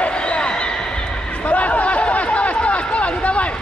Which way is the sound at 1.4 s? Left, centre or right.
Left.